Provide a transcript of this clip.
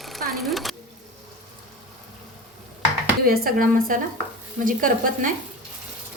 पाणी घेऊन घेऊया सगळा मसाला, म्हणजे करपत नाही.